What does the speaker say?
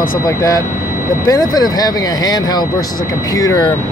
and stuff like that. The benefit of having a handheld versus a computer